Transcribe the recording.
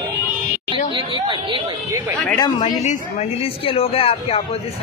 Madam, मजलिस के लोग हैं आपके अपोजिट।